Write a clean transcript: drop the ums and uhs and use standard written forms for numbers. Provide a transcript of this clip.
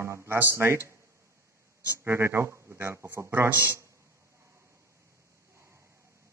On a glass slide, spread it out with the help of a brush.